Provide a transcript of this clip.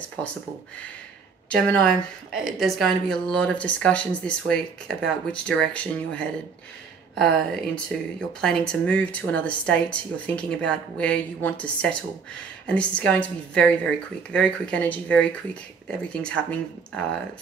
Possible. Gemini, there's going to be a lot of discussions this week about which direction you're headed into. You're planning to move to another state. You're thinking about where you want to settle. And this is going to be very, very quick, very quick energy, very quick. Everything's happening.